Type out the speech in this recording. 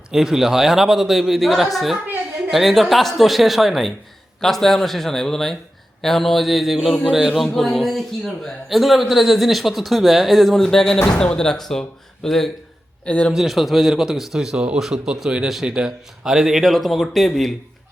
এই ফিলে হয়। এখন আপাতত এইদিকে রাখছে, কারণ এটার কাজ তো শেষ হয় নাই, কাজ তো এখনো শেষ হয় নাই, বুঝো নাই? এখনো ওই যে যেগুলোর উপরে রং করবো। কি করবে? এগুলোর ভিতরে যে জিনিসপত্র থুইবে, এই যে যেমন ব্যাগ এনে বিছনার মধ্যে রাখছো, ওই যে এই যে এরকম জিনিসপত্র থুইবে, যে কত কিছু থুইছো, ওষুধপত্র এটা সেটা। আর এই যে এটা হলো তোমাকে টেবিল।